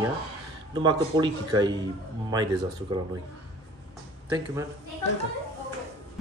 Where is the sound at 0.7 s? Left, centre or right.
Centre.